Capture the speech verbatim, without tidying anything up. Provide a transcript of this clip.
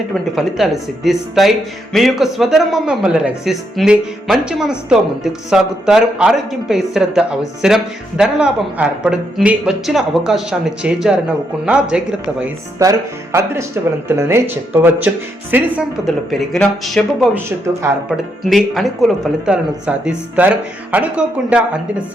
ఫలితాలు సిద్ధిస్తాయి. మీ యొక్క స్వధర్మం మిమ్మల్ని రక్షిస్తుంది. మంచి మనసుతో ముందుకు సాగుతారు. ఆరోగ్యంపై శ్రద్ధ అవసరం. ధనలాభం ఏర్పడుతుంది. వచ్చిన అవకాశాన్ని చేజారనవ్వకుండా జాగ్రత్త వహిస్తారు. అదృష్టవంతులనే చెప్పవచ్చు. సిరి సంపదలు పెరిగిన శుభ భవిష్యత్తు ఏర్పడుతుంది. అనుకూల ఫలితాలను సాధిస్తారు. అనుకోకుండా అందిన.